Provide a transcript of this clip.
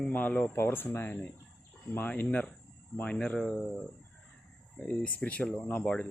మాలో పవర్స్ ఉన్నాయని, మా ఇన్నర్ ఈ స్పిరిచువల్లో, నా బాడీలో.